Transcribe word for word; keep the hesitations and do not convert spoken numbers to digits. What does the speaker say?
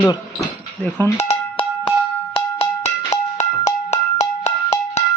দেখুন।